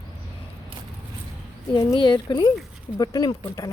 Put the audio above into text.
ఇవన్నీ ఏరుకుని బుట్ట నింపుకుంటాను.